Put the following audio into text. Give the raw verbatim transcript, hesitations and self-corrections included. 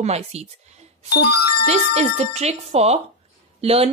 Mycetes. So this is the trick for learning.